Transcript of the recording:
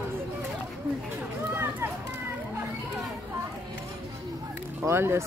Olha.